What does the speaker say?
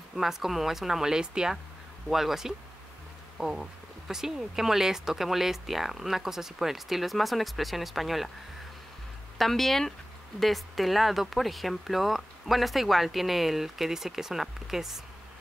Más como es una molestia o algo así. O pues sí, qué molesto, qué molestia, una cosa así por el estilo. Es más una expresión española. También de este lado, por ejemplo, bueno, este igual tiene el que dice que es.